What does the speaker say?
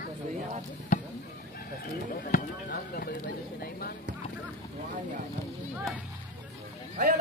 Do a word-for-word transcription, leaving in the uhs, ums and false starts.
Nggak beli baju si Neymar. Ayo.